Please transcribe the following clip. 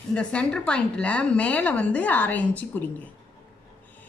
இந்த சென்டர் பாயிண்டில் மேலே வந்து 1/2 இன்ச்சு குறிங்க.